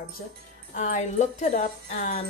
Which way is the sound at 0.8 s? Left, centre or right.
Left.